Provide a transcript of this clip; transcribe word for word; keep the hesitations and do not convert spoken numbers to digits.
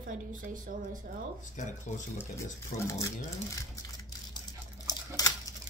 If I do say so myself. Let's get a closer look at this promo here.